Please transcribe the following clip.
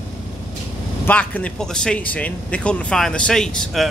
Back and they put the seats in, they couldn't find the seats.